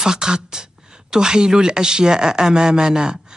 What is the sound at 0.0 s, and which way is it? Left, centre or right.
Speech, centre.